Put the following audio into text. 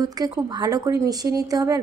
দুধকে খুব ভালো করে মিশিয়ে নিতে হবে। আর